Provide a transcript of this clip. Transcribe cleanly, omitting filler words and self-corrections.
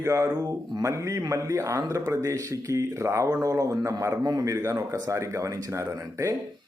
గారు మళ్ళీ మళ్ళీ ఆంధ్రప్రదేశ్కి రావడంలో ఉన్న మర్మము మీరు కానీ ఒకసారి గమనించినారు అంటే,